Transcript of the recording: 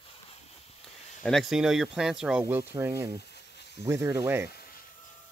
And next thing you know, your plants are all wilting and withered away.